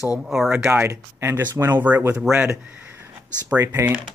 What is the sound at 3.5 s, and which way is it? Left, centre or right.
Speech, right.